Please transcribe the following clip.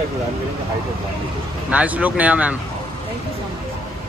Nice look Neha ma'am. Thank you so much.